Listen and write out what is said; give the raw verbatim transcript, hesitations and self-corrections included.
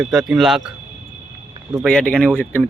शकता, तीन लाख रुपये या ठिकाणी होऊ शकते.